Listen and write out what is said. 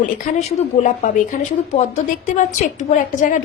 এখানে শুধু গোলাপ পাবে, এখানে শুধু পদ্ম দেখতে পাচ্ছ। একটু পরে একটা জায়গায়।